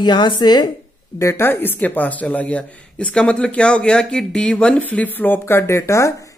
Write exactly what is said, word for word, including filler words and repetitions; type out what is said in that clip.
यहां से डेटा इसके पास चला गया। इसका मतलब क्या हो गया कि D one flip flop का डेटा।